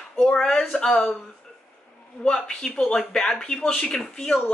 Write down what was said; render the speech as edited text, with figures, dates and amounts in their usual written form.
Auras of what people, like bad people, she can feel.